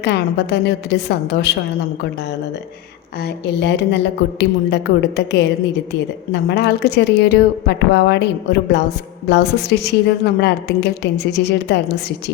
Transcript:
കാണുമ്പോൾ തന്നെ ഒത്തിരി സന്തോഷമാണ് നമുക്കുണ്ടാകുന്നത്. എല്ലാവരും നല്ല കുട്ടി മുണ്ടൊക്കെ ഉടുത്തൊക്കെ ആയിരുന്നു ഇരുത്തിയത്. നമ്മുടെ ആൾക്ക് ചെറിയൊരു പട്ടുപാവാടയും ഒരു ബ്ലൗസ് സ്റ്റിച്ച് ചെയ്തത് നമ്മുടെ അർത്തിങ്കൽ ടെൻസി ചേച്ചി അടുത്തായിരുന്നു സ്റ്റിച്ച്.